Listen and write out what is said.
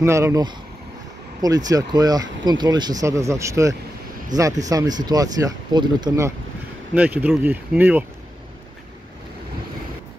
Naravno, policija koja kontroliše sada zato što je, znate i sami, situacija podignuta na neki drugi nivo.